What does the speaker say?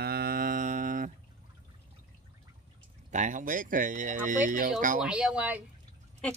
Tại không biết thì không biết vô câu quậy ông ơi.